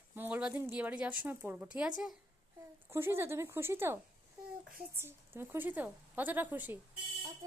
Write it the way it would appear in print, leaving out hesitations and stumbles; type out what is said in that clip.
মঙ্গলবার দিন বিয়ে বাড়ি যাওয়ার সময় পরবো, ঠিক আছে? খুশি তো তুমি? খুশি তো? খুশি। তুমি খুশি তো? কতটা খুশি?